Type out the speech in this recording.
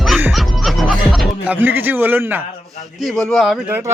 আপনি কিছু বলুন না। কি বলবো, আমি ডাইরেক্টর।